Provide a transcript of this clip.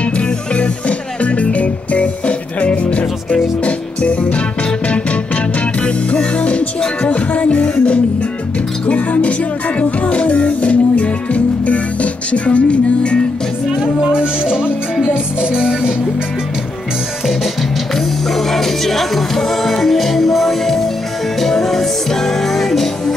Ewidentnie. Można sklecić to później. Kocham cię, kochanie moje, kocham cię, a kochanie moje to przypominanie miłości bez celu. Kocham cię, a kochanie moje to rozstanie.